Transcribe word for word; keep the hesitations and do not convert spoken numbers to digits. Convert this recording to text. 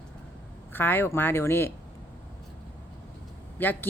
คายออกมาเดี๋ยวนี้ อย่ากิ